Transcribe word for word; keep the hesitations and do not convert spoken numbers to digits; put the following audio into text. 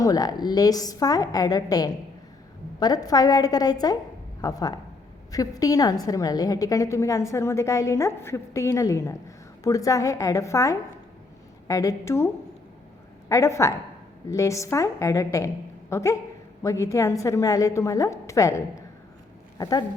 Formula less five add a ten. परत five add करायचा आहे, हा five, fifteen answer मिळाले. ह्या ठिकाणी तुम्ही आन्सरमध्ये काय लिहिणार? फिफ्टीन लिहिणार. पुढचं आहे add a five, add a two, add a five, less five, add a ten. Okay, मग इथे आन्सर मिळाले तुम्हाला ट्वेल्व. आता.